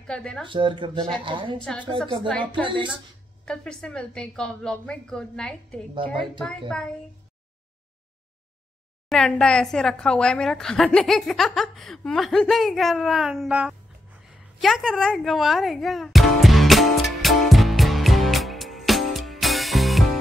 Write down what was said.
कर देना, शेयर कर देना, चैनल को सब्सक्राइब कर देना। कल फिर से मिलते हैं एक और व्लॉग में। Good night, take care, bye bye. अंडा ऐसे रखा हुआ है, मेरा खाने का मन नहीं कर रहा। अंडा क्या कर रहा है, गंवार है क्या?